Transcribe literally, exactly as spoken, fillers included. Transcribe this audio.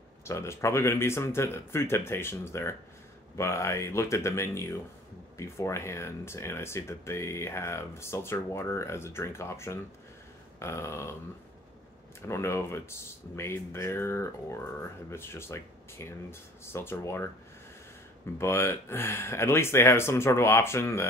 So there's probably gonna be some t- food temptations there. But I looked at the menu beforehand, and I see that they have seltzer water as a drink option. Um, I don't know if it's made there or if it's just like canned seltzer water. But at least they have some sort of option that